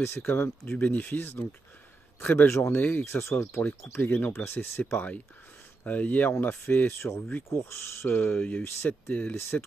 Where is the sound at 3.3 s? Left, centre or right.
Left.